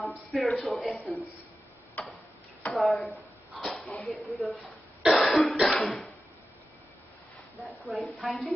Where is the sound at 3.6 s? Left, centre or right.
Centre.